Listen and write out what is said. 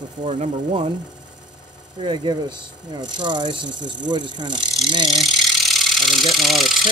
Before number one, we're gonna give it a try since this wood is kind of meh. I've been getting a lot of